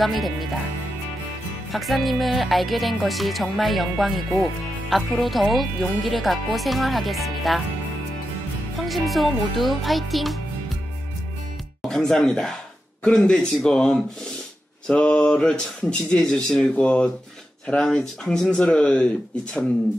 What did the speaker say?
됩니다. 박사님을 알게 된 것이 정말 영광이고 앞으로 더욱 용기를 갖고 생활하겠습니다. 황심소 모두 화이팅! 감사합니다. 그런데 지금 저를 참 지지해 주시고 사랑 황심소를 참.